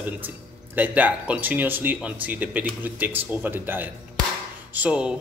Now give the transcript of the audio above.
Like that, continuously until the pedigree takes over the diet. So